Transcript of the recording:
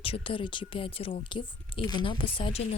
4 чи 5 років, і вона посаджена.